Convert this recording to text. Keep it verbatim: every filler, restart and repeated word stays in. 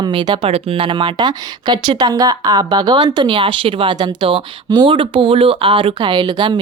మీద పడుతుందన్నమాట. ఖచ్చితంగా ఆ భగవంతుని ఆశీర్వాదంతో మూడు పువ్వులు ఆరు కాయలుగా.